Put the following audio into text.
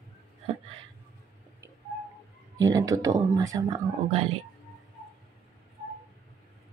Yan ang totoo, masama ang ugali.